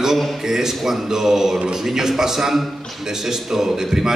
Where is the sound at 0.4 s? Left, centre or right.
Centre.